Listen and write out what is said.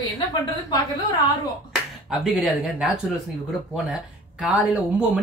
என்ன பண்றதுன்னு பாக்குறது ஒரு ஆர்வம். அப்படி கிடையாதுங்க. நேச்சுரல்ஸ் இவ கூட போனேன். காலையில 9 மணி.